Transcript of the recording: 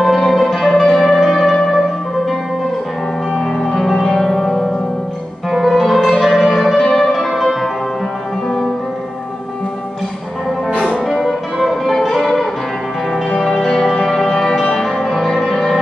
(no speech)